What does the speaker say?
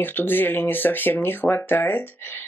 Их тут зелени совсем не хватает.